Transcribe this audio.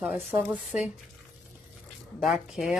É só você dar aquela.